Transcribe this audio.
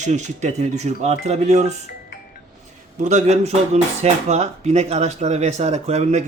Işığın şiddetini düşürüp artırabiliyoruz. Burada görmüş olduğunuz sehpa, binek araçları vesaire koyabilmek.